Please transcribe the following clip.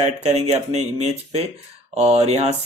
Add करेंगे अपने image पे और यहाँ से।